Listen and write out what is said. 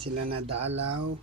Sila nadalaw.